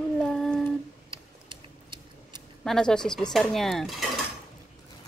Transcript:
Bulan. Mana sosis besarnya?